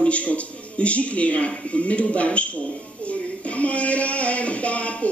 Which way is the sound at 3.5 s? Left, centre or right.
Left.